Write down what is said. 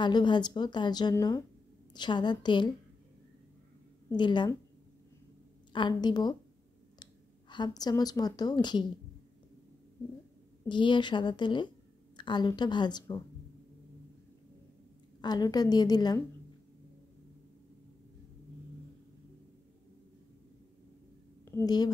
আলু ভাজবো, তার জন্য সাদা তেল দিলাম, আর দিব হাফ চামচ মতো ঘি। ঘি আর সাদা তেলে আলুটা ভাজবো। আলুটা দিয়ে দিলাম, দিয়ে।